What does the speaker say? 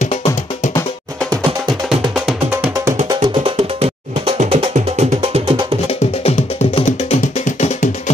(no speech)